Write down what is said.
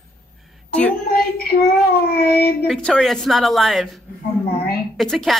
Oh my God. Victoria, it's not alive. Oh my. It's a cat.